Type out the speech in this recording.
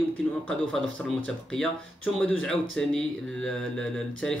يمكن انقاذه في هذه الفترة المتبقية، ثم دوز عاوتاني التاريخ.